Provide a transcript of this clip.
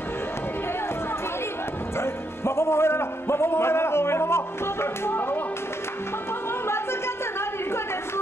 哎，马婆婆回来了！马婆婆回来了！马婆婆，马婆婆，马婆婆，马这个在哪里？你快点说。